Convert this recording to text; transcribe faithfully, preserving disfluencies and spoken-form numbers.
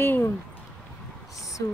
So.